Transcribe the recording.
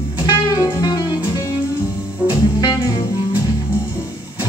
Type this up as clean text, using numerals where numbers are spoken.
(no speech)